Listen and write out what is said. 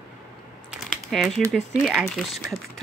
Okay, as you can see, I just cut the